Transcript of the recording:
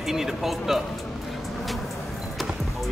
He need to post up.